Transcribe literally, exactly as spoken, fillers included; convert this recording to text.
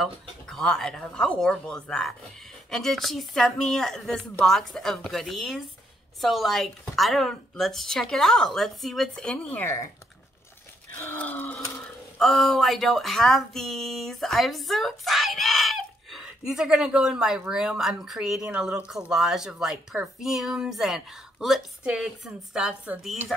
God, how horrible is that? And did she sent me this box of goodies? So like, I don't, let's check it out. Let's see what's in here. Oh, I don't have these. I'm so excited. These are gonna go in my room. I'm creating a little collage of like perfumes and lipsticks and stuff. So these